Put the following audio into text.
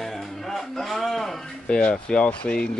Yeah, if y'all see.